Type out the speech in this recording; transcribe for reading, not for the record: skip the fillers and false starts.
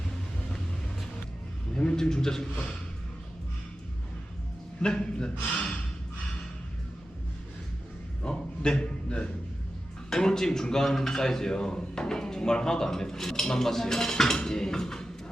해물찜 중짜 시킬까? 네. 네. 어? 네. 네. 해물찜 중간 사이즈요. 네. 정말 하나도 안 맵고 순한 맛이에요. 예.